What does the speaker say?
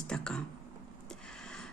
Така.